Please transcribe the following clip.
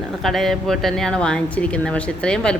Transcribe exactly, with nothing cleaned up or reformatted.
കടയിൽ പോയിട്ട് തന്നെയാണ് വാങ്ങിച്ചിരിക്കുന്നത്. പക്ഷേ ഇത്രയും വലുപ്പം.